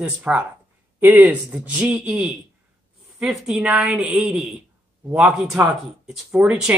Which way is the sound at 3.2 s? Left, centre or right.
Centre.